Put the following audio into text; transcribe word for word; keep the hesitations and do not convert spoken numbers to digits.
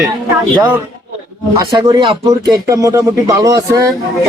যাও, আশা করি আপুর কেকটা মোটামুটি ভালো আছে।